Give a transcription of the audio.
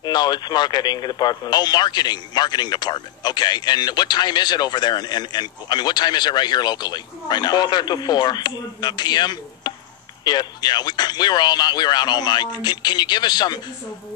No, it's marketing department. Oh, marketing department. Okay. And what time is it over there? And I mean, what time is it right here locally right now? 3:45. PM? Yes. Yeah, we were out all night. Can you give us some?